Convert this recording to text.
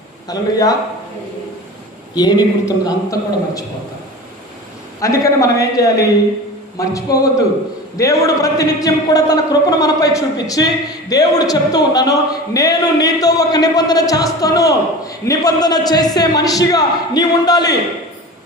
హల్లెలూయా. ఏమీ గుర్తుండదు, అంతా కూడా మర్చిపోతారు. అందుకని మనం ఏం చేయాలి? మర్చిపోవద్దు. దేవుడు ప్రతినిత్యం కూడా తన కృపను మనపై చూపించి దేవుడు చెప్తూ ఉన్నాను, నేను నీతో ఒక నిబంధన చేస్తాను. నిబంధన చేసే మనిషిగా నీవు ఉండాలి.